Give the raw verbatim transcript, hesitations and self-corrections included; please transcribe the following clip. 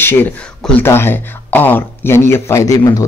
शेर खुलता है और यानी ये फ़ायदेमंद होता।